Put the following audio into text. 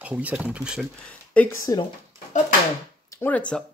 Oh oui, ça tombe tout seul. Excellent. Hop, on jette ça.